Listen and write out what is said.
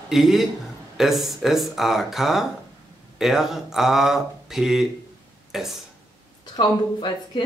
E S S A K R A P S. Traumberuf als Kind?